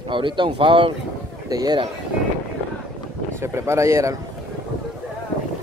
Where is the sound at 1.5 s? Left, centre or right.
Right.